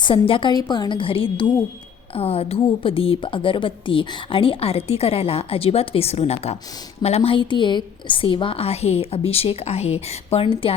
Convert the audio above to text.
संध्याकाळी पण घरी धूप, दीप, अगरबत्ती आणि आरती करायला अजिबात विसरू नका. मला माहिती आहे सेवा आहे, अभिषेक आहे, पण त्या.